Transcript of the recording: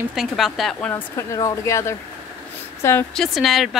Think about that when I was putting it all together. So just an added